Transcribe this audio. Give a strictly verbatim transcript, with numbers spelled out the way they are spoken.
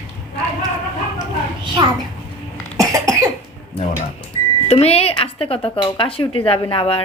স্বাদ। নেব না তো। তুমি আস্তে কথা কও, কাশি উঠে যাবে না আবার।